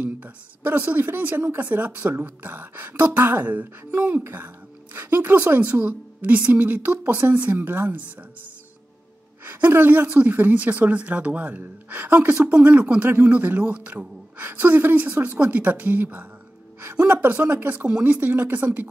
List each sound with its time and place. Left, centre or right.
0.0 s speech: right
9.4 s a woman's voice: right